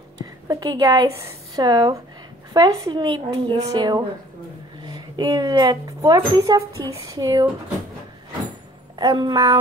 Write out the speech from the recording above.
Okay guys, so first you need tissue. You need 4 pieces of tissue, a mouse.